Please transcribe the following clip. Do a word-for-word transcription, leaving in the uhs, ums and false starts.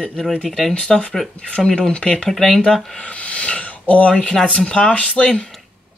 The already ground stuff from your own pepper grinder, or you can add some parsley.